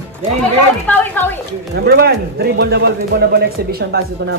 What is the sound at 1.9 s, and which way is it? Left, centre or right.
Speech, right.